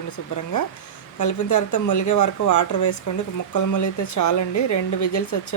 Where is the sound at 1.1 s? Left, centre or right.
Left.